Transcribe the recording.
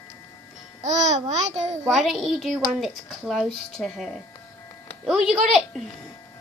Why don't you do one that's close to her? Oh, you got it!